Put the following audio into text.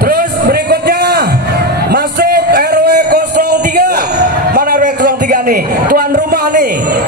Terus berikutnya masuk RW 03. Mana RW 03 nih? Tuan rumah nih.